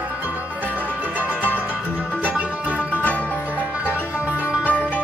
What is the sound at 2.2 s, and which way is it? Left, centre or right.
Music, right.